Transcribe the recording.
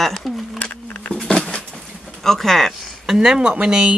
Okay, and then what we need